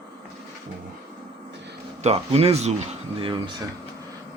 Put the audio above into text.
О. Так, внизу дивимося.